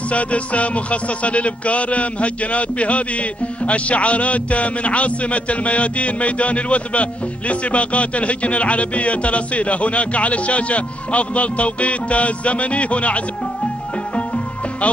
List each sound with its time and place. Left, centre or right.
0.1 s music: left